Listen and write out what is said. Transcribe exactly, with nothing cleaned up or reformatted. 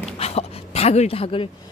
다글다글.